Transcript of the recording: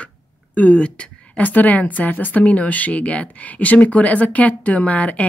Őt, ezt a rendszert, ezt a minőséget. És amikor ez a kettő már